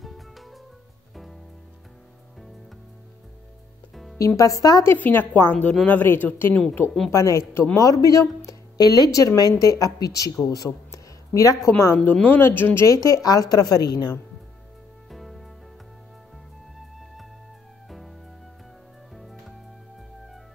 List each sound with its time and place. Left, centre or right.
0.0 s music: centre
3.9 s music: centre
4.4 s a man's voice: left
4.9 s a woman's voice: left
7.1 s a man's voice: left
8.7 s a woman's voice: left
10.9 s a sound: left
11.6 s a man's voice: left
12.0 s a woman's voice: left
12.8 s a woman's voice: left
15.0 s music: centre
16.7 s music: centre